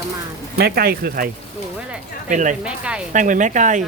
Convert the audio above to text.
แม่ไก่คือใคร หนูนี่แหละ เป็นอะไร เป็นแม่ไก่ แต่งเป็นแม่ไก่